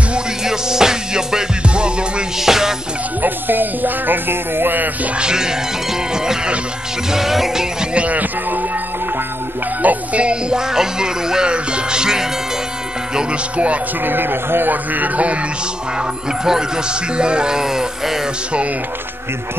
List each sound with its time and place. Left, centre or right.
0.4 s music: centre
2.3 s music: centre
3.2 s music: right
5.1 s music: centre
7.9 s music: right
9.8 s music: right
10.2 s music: centre
14.0 s speech: right
14.7 s a man's voice: right
16.0 s speech: centre